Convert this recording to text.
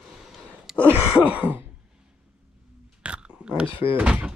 Nice fish.